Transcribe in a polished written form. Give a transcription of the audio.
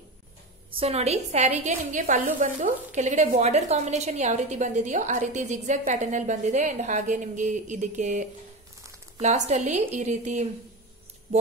So ನೋಡಿ, ಸ್ಯಾರಿಗೆ ನಿಮಗೆ ಪಲ್ಲು ಬಂದು ಕೆಳಗಡೆ ಬಾರ್ಡರ್ ಕಾಂಬಿನೇಷನ್ ಯಾವ ರೀತಿ ಬಂದಿದೆಯೋ ಆ ರೀತಿ ಜಿಗ್ಜಾಗ್ ಪ್ಯಾಟರ್ನ್ ಅಲ್ಲಿ ಬಂದಿದೆ. ಅಂಡ್ ಹಾಗೆ ನಿಮಗೆ ಇದಕ್ಕೆ ಲಾಸ್ಟ್ ಅಲ್ಲಿ ಈ ರೀತಿ.